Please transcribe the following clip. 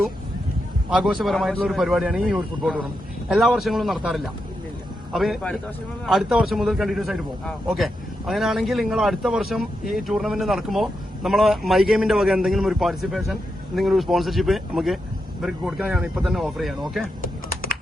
ആഘോഷപരമായിട്ടുള്ള ഒരു പരിപാടിയാണ് ഈ ഒരു ഫുട്ബോൾ ടൂർണമെന്റ്. എല്ലാ വർഷങ്ങളും നടത്താറില്ല. അപ്പൊ അടുത്ത വർഷം മുതൽ കണ്ടിന്യൂസ് ആയിട്ട് പോകും. ഓക്കെ, അങ്ങനെയാണെങ്കിൽ നിങ്ങൾ അടുത്ത വർഷം ഈ ടൂർണമെന്റ് നടക്കുമ്പോൾ നമ്മളെ മൈ ഗെയിമിന്റെ വക എന്തെങ്കിലും ഒരു പാർട്ടിസിപ്പേഷൻ, എന്തെങ്കിലും ഒരു സ്പോൺസർഷിപ്പ് നമുക്ക് ഇവർക്ക് കൊടുക്കാൻ ഞാൻ ഇപ്പൊ തന്നെ ഓഫർ ചെയ്യണം. ഓക്കെ.